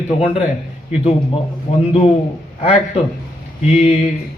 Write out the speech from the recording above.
ತಗೊಂಡ್ರೆ ಇದು ಒಂದು ಆ್ಯಕ್ಟ್ ಈ.